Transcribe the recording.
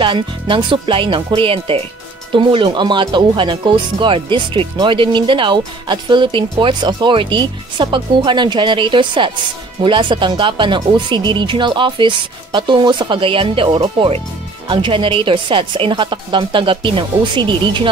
Ng supply ng kuryente. Tumulong ang mga tauhan ng Coast Guard District Northern Mindanao at Philippine Ports Authority sa pagkuha ng generator sets mula sa tanggapan ng OCD Regional Office patungo sa Cagayan de Oro Port. Ang generator sets ay nakatakdang tanggapin ng OCD Regional